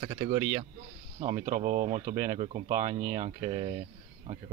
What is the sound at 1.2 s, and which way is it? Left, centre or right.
Speech, right.